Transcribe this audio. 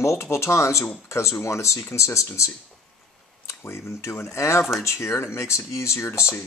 Multiple times because we want to see consistency. We even do an average here, and it makes it easier to see.